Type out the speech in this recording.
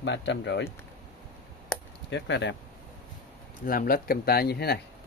350. Rất là đẹp. Làm lết cầm tay như thế này.